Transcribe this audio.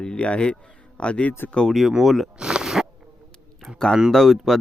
आहे. आधीच कवडीमोल कांदा उत्पादक.